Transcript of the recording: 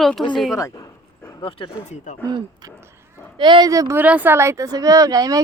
তুমি। 10টা তুলছি তাও। এই যে বুড়া চালাইতেছে গো গাইমা।